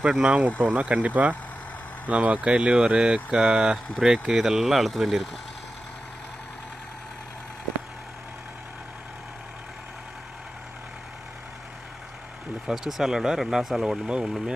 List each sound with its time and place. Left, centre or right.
0.0 s speech: centre
12.6 s speech: centre